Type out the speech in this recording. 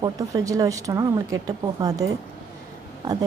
போட்டு ஃப்ரிட்ஜில் வச்சிட்டோன்னா நம்மளுக்கு கெட்டு போகாது. அது.